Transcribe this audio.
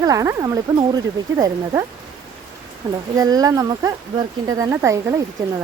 ാണ് നമ്മളിപ്പോൾ 100 രൂപയ്ക്ക് തരുന്നത്. കണ്ടോ, ഇതെല്ലാം നമുക്ക് ബെർക്കിന്റെ തന്നെ തൈകൾ ഇരിക്കുന്നത്.